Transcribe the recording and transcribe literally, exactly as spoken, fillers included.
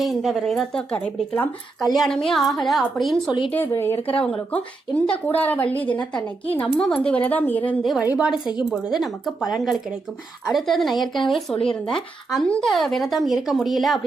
இந்த விரதத்தை கடைபிடிக்கலாம். கல்யாணமே ஆகலை அப்படின்னு சொல்லிட்டு இருக்கிறவங்களுக்கும் இந்த கூடாரவல்லி தினத்தன்னைக்கு நம்ம வந்து விரதம் இருந்து வழிபாடு செய்யும் பொழுது நமக்கு பலன்கள் கிடைக்கும். அடுத்தது நான் ஏற்கனவே சொல்லியிருந்தேன், அந்த விரதம் இருக்க முடியல.